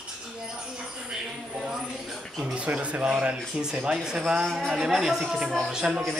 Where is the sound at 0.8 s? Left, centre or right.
Centre.